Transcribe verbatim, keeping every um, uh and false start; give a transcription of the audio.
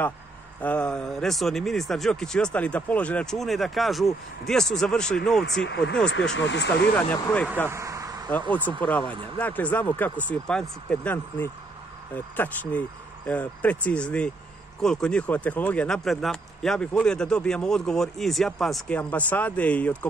Resorni ministar Đokić i ostali da polože račune i da kažu gdje su završili novci od neuspješnog instaliranja projekta odsumporavanja. Dakle, znamo kako su Japanci pedantni, tačni, precizni, koliko je njihova tehnologija napredna. Ja bih volio da dobijemo odgovor iz japanske ambasade i od